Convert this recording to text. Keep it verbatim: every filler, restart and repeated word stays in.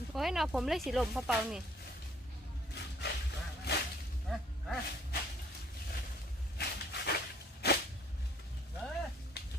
โอ้ยเนาะผมเลยสิลมพ่อเปานี่ มามามา